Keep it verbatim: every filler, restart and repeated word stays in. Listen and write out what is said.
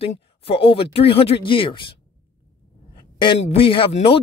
For over three hundred years. And we have no